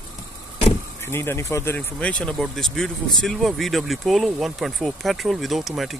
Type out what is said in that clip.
If you need any further information about this beautiful silver VW Polo 1.4 petrol with automatic